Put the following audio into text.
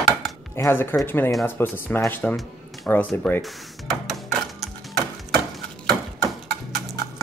It has occurred to me that you're not supposed to smash them or else they break.